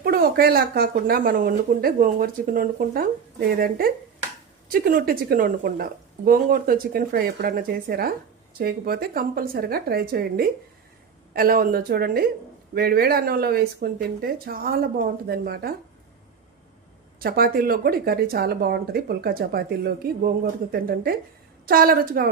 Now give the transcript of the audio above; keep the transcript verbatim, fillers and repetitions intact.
ఇప్పుడు ఒకేలా కాకుండా మనం వండుకుంటే గోంగూర చికెన్ వండుకుంటాం, లేదంటే చికెన్ ఉట్టి చికెన్ వండుకుంటాం. గోంగూరతో చికెన్ ఫ్రై ఎప్పుడన్నా చేసారా? చేయకపోతే కంపల్సరిగా ట్రై చేయండి. ఎలా ఉందో చూడండి. వేడివేడి అన్నంలో వేసుకుని తింటే చాలా బాగుంటుంది అనమాట. చపాతీల్లో కూడా ఈ కర్రీ చాలా బాగుంటుంది. పుల్కా చపాతీల్లోకి గోంగూరతో తింటుంటే చాలా రుచిగా.